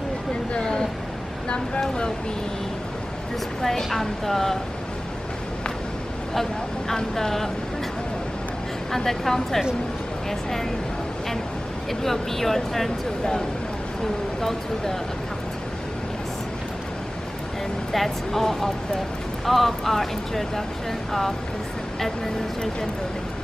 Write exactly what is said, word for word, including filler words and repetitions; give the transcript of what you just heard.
And the number will be displayed on the uh, on the on the counter. Yes, and and it will be your turn to the to go to the account. Yes. And that's all of the all of our introduction of this administration building.